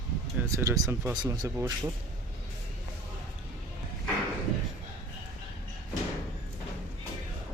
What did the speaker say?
এই হচ্ছে রাজস্থান ফার্স্ট লঞ্চের প্রবেশপথ।